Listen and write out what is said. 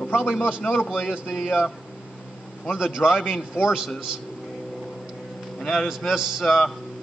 Probably most notably is the one of the driving forces, and that is Miss